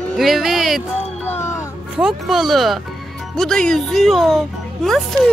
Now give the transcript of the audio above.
Evet. Fok balığı. Bu da yüzüyor. Nasıl?